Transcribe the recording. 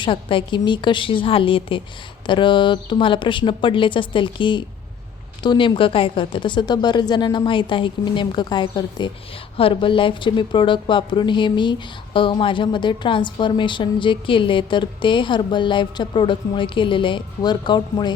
शकताय की मी कशी झाली ते. तर तुम्हाला प्रश्न पडलेच असतील की तू नेमकं काय करते. तसं तर बरेच जणांना माहीत आहे की मी नेमकं काय करते. हर्बल लाईफचे मी प्रोडक्ट वापरून हे मी माझ्यामध्ये ट्रान्सफॉर्मेशन जे केले तर ते हर्बल लाईफच्या प्रोडक्टमुळे केलेलं आहे, वर्कआउटमुळे.